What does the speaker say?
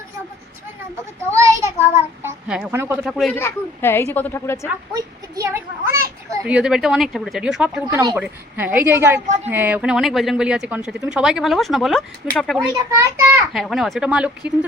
ওই দেখো আবার একটা। হ্যাঁ, ওখানেও কত ঠাকুর, এই যে। হ্যাঁ, এই যে কত ঠাকুর আছে। ওই দিয়ে অনেক ঠাকুর। রিওদের বাড়িতে অনেক ঠাকুর আছে। রিও সব ঠাকুরকে নম করে। হ্যাঁ, এই যে, হ্যাঁ, ওখানে অনেক বজরংবলী আছে, গণেশ আছে। তুমি সবাইকে ভালোবাসো না বলো? তুমি সব ঠাকুর। ওই দেখো একটা। হ্যাঁ, ওখানেও আছে। ওটা মা লক্ষ্মী। তুমি তো।